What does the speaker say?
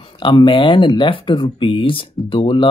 A man left rupees 2.